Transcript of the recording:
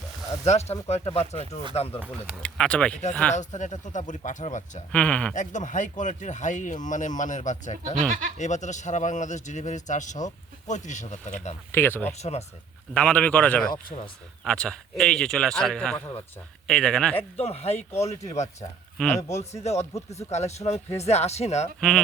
Just আমি কয়েকটা বাচ্চা একটু দাম দর বলে দিব। আচ্ছা ভাই। এটা হচ্ছে রাজস্থানের একটা তোতাপুরি পাঠার বাচ্চা, হুম হুম হুম একদম হাই কোয়ালিটির, হাই মানে মানের বাচ্চা একটা। এই বাচ্চাটা সারা বাংলাদেশ ডেলিভারি চার্জ সহ 35,000 টাকা দাম। ঠিক আছে ভাই। অপশন আছে। দামাদামি করা যাবে। অপশন আছে। আচ্ছা, এই যে চলে আসছে আরেকটা পাঠার বাচ্চা। এই দেখেন, হ্যাঁ। একদম হাই কোয়ালিটির বাচ্চা। আমি বলছি যে অদ্ভুত কিছু কালেকশন, আমি ফেজে আসি না।